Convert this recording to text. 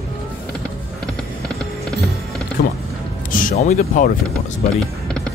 Come on. Show me the power of your bonus, buddy.